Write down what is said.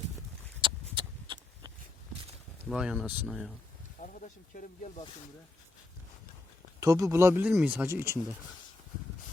Vay anasına ya. Arkadaşım Kerim gel bakayım buraya. Topu bulabilir miyiz hacı içinde?